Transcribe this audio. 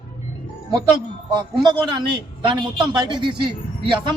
మొత్తం కుంభకోణాన్ని దాన్ని మొత్తం బయటకు తీసి ఈ అసెంబ్లీ.